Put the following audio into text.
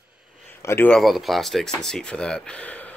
I do have all the plastics and seat for that.